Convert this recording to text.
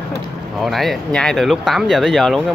Hồi nãy nhai từ lúc 8 giờ tới giờ luôn.